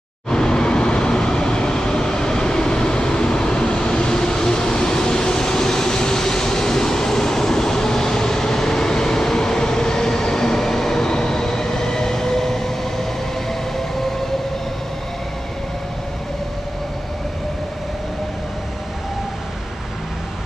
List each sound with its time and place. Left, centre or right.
0.3 s vehicle: centre